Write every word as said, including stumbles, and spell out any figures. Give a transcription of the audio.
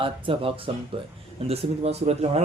आजचा भाग संपतोय आणि जसं मी तुम्हाला सुरुवातीला म्हणालो.